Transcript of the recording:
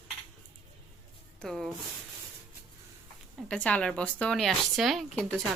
তো একটা চালের বস্তাও নিয়ে আসছে, কিন্তু চাল।